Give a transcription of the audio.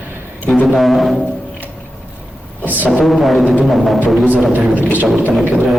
ಇದನ್ನ ಸಪೋರ್ಟ್ ಮಾಡಿದ್ದು ನಮ್ಮ ಪ್ರೊಡ್ಯೂಸರ್ ಅಂತ ಹೇಳೋದಕ್ಕೆ ಇಷ್ಟಪಡ್ತೇನೆ. ಯಾಕೆಂದರೆ